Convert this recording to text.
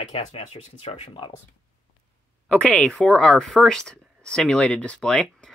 Kastmasters Construction Models. Okay, for our first simulated display,